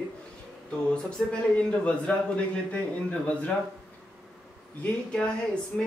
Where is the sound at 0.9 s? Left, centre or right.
Centre.